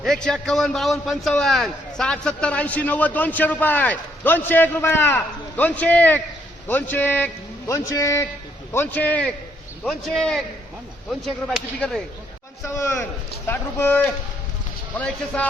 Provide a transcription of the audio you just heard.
151, 52, 55, 60, 70, 80, 90, 200 रुपये, 201 रुपया, 201, 201, 201, 201, 201, 201 रुपया. किती कर रे? 55, 60 रुपये. मला 160.